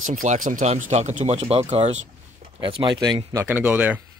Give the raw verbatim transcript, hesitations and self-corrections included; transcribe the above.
Some flack sometimes, talking too much about cars. That's my thing. Not gonna go there.